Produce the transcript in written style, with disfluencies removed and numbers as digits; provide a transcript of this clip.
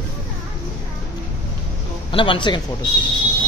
అన్న 1 second photos.